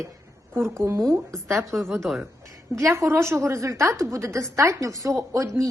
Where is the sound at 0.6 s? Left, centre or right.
Right.